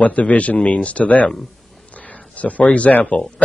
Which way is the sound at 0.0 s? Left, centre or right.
Left.